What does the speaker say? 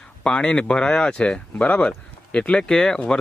પાણી ભરાયા છે, બરાબર? એટલે કે.